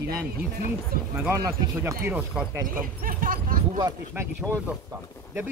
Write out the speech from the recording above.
Nem hiszi, meg annak is, hogy a piroska ezt a fuvart, és meg is oldottam. De.